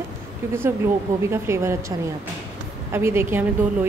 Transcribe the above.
क्योंकि उसमें गोभी का फ्लेवर अच्छा नहीं आता। अब ये देखिए हमने दो लोई।